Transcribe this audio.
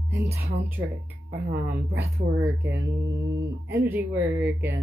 And tantric breath work and energy work.